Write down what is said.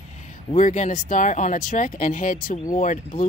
We're going to start on a trek and head toward Blue